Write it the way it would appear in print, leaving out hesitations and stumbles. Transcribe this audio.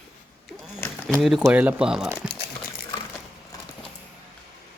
ഇനി ഒരു കുഴലപ്പം ആവാം.